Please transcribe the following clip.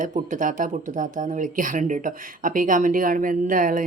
പുട്ടുതാത്ത പുട്ടുതാത്ത എന്ന് വിളിക്കാറുണ്ട് കേട്ടോ. അപ്പോൾ ഈ കമൻറ്റ് കാണുമ്പോൾ എന്തായാലും.